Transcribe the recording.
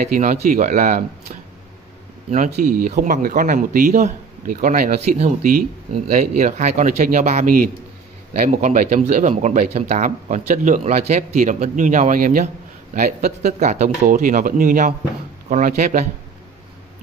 Thì nó chỉ gọi là nó chỉ không bằng cái con này một tí thôi, để con này nó xịn hơn một tí. Đấy thì là hai con này chênh nhau 30.000. Đấy, một con 750 và một con 780. Còn chất lượng loa chép thì nó vẫn như nhau anh em nhé. Đấy, tất cả thông số thì nó vẫn như nhau. Con loa chép đây.